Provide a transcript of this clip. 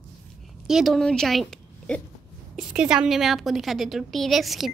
ये दोनों जाइंट इसके सामने मैं आपको दिखा देता हूँ। टीरेक्स की।